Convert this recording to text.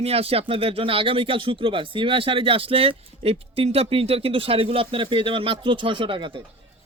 নিয়ে আসছি আপনাদের জন্য আগামীকাল শুক্রবার সীমা শাড়ি যে আসলে এই তিনটা প্রিন্টের কিন্তু শাড়িগুলো আপনারা পেয়ে যাবেন মাত্র 600 টাকাতে।